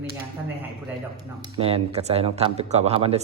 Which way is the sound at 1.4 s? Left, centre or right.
Centre.